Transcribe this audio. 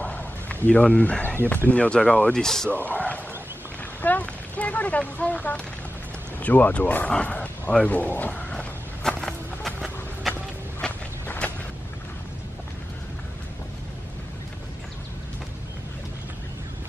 이런 예쁜 여자가 어딨어. 그래, 캘거리 가서 살자. 좋아, 좋아. 아이고.